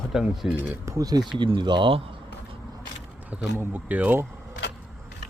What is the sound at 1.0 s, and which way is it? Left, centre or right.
Speech, right.